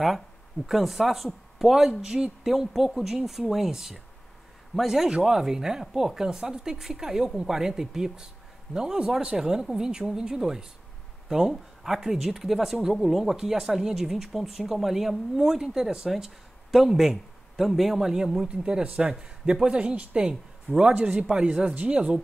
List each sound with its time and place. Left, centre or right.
0.7 s a man's voice: centre; by 22.2 s right